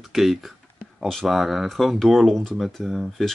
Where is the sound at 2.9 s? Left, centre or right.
Centre.